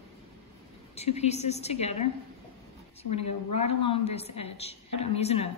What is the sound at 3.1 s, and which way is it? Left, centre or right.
Speech, left.